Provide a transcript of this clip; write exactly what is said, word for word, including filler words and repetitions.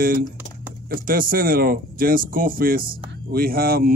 State Senator James Skoufis, we have.